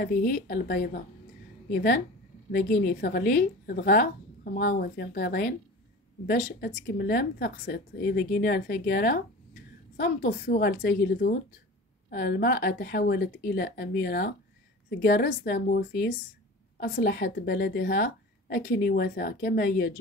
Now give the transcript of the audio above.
هذه البيضة. إذن dagini teɣli, dɣa xedmeɣ-awen tinqiḍin bac ad tkemmlem taqsiṭ. I dagini ar taggara, tameṭṭut tuɣal d tageldunt, المرأة تحولت إلى أميرة, tgerrez tamurt-is, أصلحت بلدها, akken iwata, كما يجب.